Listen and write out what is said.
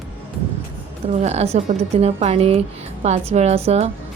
तर बघा, अशा पद्धतीनं पाणी 5 वेळा असं.